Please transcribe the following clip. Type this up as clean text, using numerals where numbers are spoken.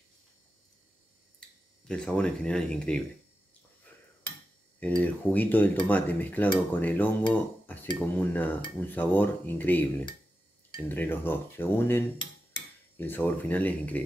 El sabor en general es increíble. El juguito del tomate mezclado con el hongo hace como un sabor increíble. Entre los dos se unen y el sabor final es increíble.